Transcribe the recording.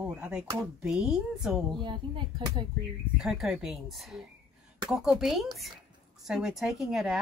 Are they called beans or? Yeah, I think they're cocoa beans. Cocoa beans. Yeah. Cocoa beans. So we're taking it out.